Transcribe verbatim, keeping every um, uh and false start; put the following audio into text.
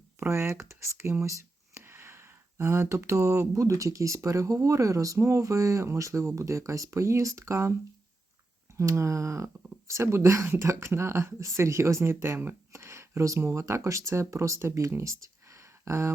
проект з кимось. Тобто будуть якісь переговори, розмови, можливо, буде якась поїздка. Все буде так на серйозні теми розмова. Також це про стабільність.